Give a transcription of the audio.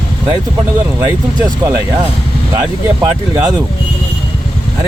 రైతు పండుగ రైతులు చేసుకోవాలయ్యా, రాజకీయ పార్టీలు కాదు. అరే.